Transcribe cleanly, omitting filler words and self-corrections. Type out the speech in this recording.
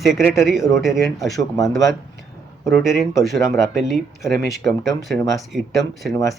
Secretary Rotarian Ashok Mandwad, Rotarian Parshuram Rapelli, Ramesh Kamtam, Srinivas Ittam, Srinivas.